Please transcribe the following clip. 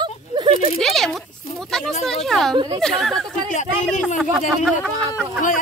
Dili, mutanos na siya. Tining man gud.